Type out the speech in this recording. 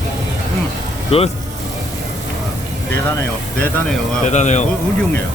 Good. 대단해요. 대단해요. 대단해요. 훌륭해요.